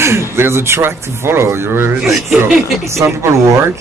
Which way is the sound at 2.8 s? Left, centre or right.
Right.